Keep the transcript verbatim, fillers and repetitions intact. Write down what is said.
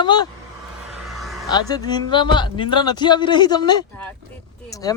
આજે નિંદ્રામાં નિંદ્રા નથી આવી રહી તમને? એમ.